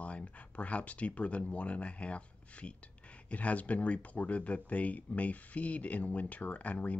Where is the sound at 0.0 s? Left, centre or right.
Left.